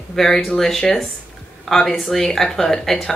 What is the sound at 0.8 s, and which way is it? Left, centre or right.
Speech, left.